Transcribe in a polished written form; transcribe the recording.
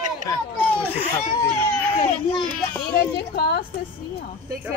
Vira de costas assim, ó.